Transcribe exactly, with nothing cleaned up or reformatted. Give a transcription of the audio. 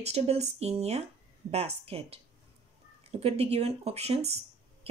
Vegetables in a basket. Look at the given options.